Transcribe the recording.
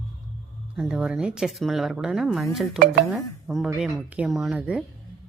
அந்த ஒரு நீச்ச ஸ்மெல் வரக்கூடாதுன்னா மஞ்சள் தூள் தாங்க ரொம்பவே முக்கியமானது.